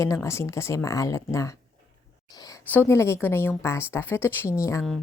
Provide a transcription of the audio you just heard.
Ng asin kasi maalat na. So, nilagay ko na yung pasta. Fettuccine ang